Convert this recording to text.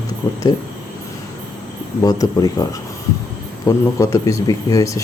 করতে বদ্ধপরিকর। পণ্য কত পিস বিক্রি হয়েছে।